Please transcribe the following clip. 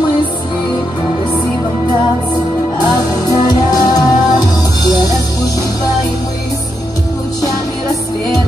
Мысли в красивом танце облетая. Я разбужу твои мысли лучами рассвета.